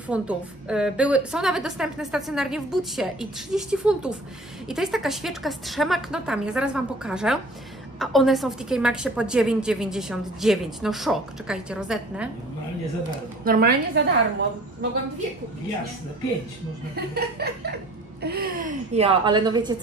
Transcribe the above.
Funtów. Są nawet dostępne stacjonarnie w Bootsie i 30 funtów. I to jest taka świeczka z trzema knotami. Ja zaraz Wam pokażę. A one są w TK Maxie po 9,99. No szok. Czekajcie, rozetnę. Normalnie za darmo. Normalnie za darmo. Mogłam dwie kupić. Jasne, pięć można. Ja, ale no wiecie.